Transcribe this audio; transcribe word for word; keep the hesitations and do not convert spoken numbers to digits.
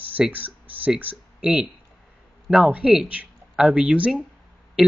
six six eight. Now H, I'll be using